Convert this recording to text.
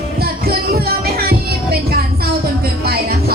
จัดขึ้นเพื่อไม่ให้เป็นการเศร้าจนเกินไปนะคะ